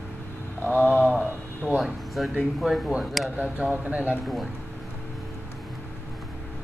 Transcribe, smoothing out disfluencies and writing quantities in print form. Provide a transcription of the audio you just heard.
Tuổi, giới tính, quê, tuổi. Bây giờ ta cho cái này là tuổi.